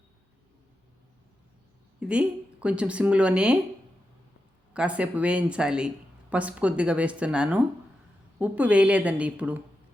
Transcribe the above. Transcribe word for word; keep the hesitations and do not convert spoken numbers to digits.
ఇది కొంచెం సిమ్లోనే కాసేపు వేయించాలి. పసుపు కొద్దిగా వేస్తున్నాను, ఉప్పు వేయలేదండి ఇప్పుడు.